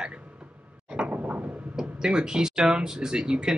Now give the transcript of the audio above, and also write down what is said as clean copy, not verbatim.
The thing with keystones is that you can